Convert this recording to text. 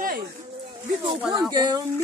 Biko kwuo nke.